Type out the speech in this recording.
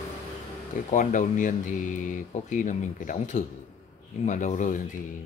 Cái con đầu niền thì có khi là mình phải đóng thử, nhưng mà đầu rời thì.